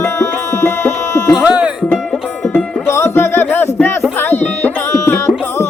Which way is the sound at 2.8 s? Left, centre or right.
Left.